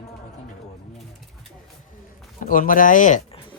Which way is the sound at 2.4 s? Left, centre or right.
Left.